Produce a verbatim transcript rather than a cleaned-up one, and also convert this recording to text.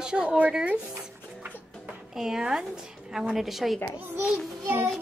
Special orders, and I wanted to show you guys.